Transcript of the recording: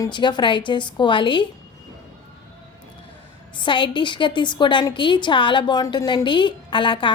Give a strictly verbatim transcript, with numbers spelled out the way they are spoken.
మంచిగా ఫ్రై చేసుకోవాలి. సైడ్ డిష్గా తీసుకోవడానికి చాలా బాగుంటుందండి. అలా.